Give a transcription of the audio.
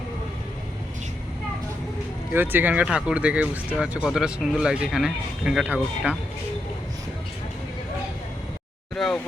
এ হচ্ছে এখানকার ঠাকুর, দেখে বুঝতে পারছো কতটা সুন্দর লাগছে এখানকার ঠাকুরটা।